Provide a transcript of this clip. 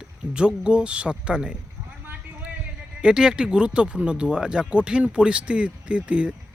যোগ্য সত্তা নেই। এটি একটি গুরুত্বপূর্ণ দোয়া যা কঠিন পরিস্থিতিতে।